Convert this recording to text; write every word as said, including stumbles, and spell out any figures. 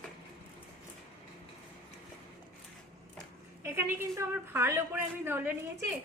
এখানে কিন্তু আমার ভালো করে আমি দলে নিয়েছি।